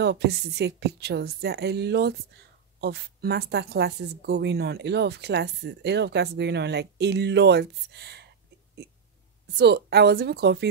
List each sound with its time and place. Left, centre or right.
0.0 s speech: right
9.6 s speech: right